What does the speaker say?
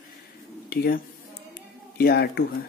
ठीक है, ये R2 है।